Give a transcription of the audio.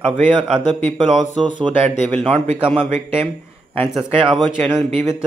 Aware other people also so that they will not become a victim, and subscribe our channel. Be with